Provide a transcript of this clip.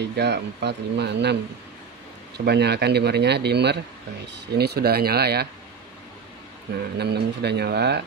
3, 4, 5, 6. Coba nyalakan dimmernya, dimmer. Guys, ini sudah nyala ya. Nah, 66 sudah nyala.